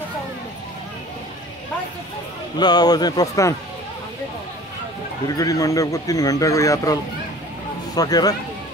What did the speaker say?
ल अब चाहिँ प्रस्थान। भृकुटी मण्डपको 3 घन्टाको यात्रा सकेर।